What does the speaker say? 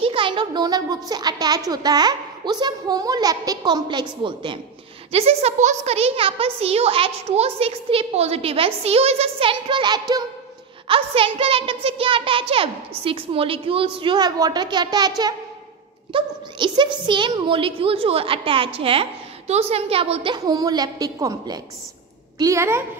Kind of donor group से attach होता है उसे हम होमोलेप्टिक कॉम्प्लेक्स बोलते हैं। जैसे सपोज करिए यहाँ पर COH2O63 positive है, CO is a central atom, अब सेंट्रल एटम से क्या अटैच है, 6 मॉलिक्यूल्स जो है वाटर के अटैच है, तो सिर्फ सेम मॉलिक्यूल जो अटैच है तो उसे हम क्या बोलते हैं, homoleptic complex. Clear है?